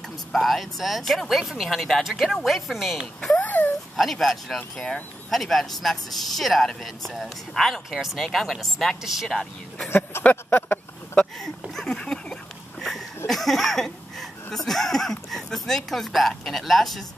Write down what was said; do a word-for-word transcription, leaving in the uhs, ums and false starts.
Comes by and says, Get away from me, Honey Badger. Get away from me. Honey Badger don't care. Honey Badger smacks the shit out of it and says, I don't care, snake. I'm going to smack the shit out of you. the, the snake comes back and it lashes.